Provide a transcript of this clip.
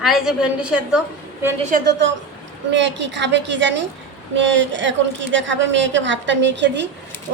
আর এই যে ভেন্ডি সেদ্ধ, ভেন্ডি সেদ্ধ তো মেয়ে কি খাবে কি জানি, মেয়ে এখন কি দেখাবে, মেয়েকে ভাতটা মেখে দিই।